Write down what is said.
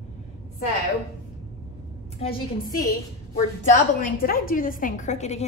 So, as you can see, we're doubling. Did I do this thing crooked again?